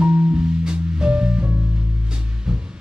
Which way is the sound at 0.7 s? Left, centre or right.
Centre.